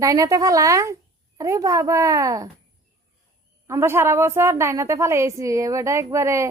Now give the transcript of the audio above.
ডাইনাতে ফালা। আরে বাবা, আমরা সারা বছর ডাইনাতে ফালাইছি, এবারটা একবারে।